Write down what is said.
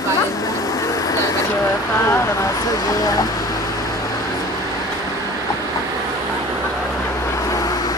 Fahren.